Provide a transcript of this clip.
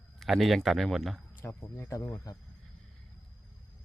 อันนี้ยังตัดไม่หมดเนาะ ครับผมยังตัดไม่หมดครับ